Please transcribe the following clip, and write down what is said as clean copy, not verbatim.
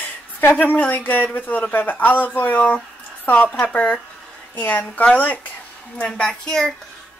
Scrubbed them really good with a little bit of olive oil, salt, pepper, and garlic. And then back here,